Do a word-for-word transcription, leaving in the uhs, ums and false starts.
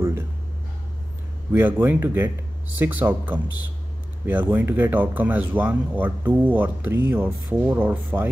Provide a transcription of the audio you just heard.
We are going to get six outcomes. We are going to get outcome as one or two or three or four or five.